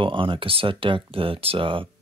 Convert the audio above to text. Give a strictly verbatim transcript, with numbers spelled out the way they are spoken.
On a cassette deck that's uh,